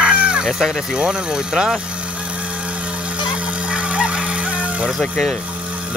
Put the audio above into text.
Es agresivón el bobitras. Por eso hay que le